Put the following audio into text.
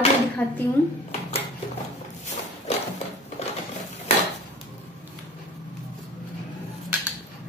में दिखाती हूँ।